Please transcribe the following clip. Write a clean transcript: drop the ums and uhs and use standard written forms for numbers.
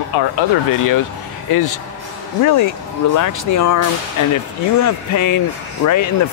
Our other videos is really relax the arm, and if you have pain right in the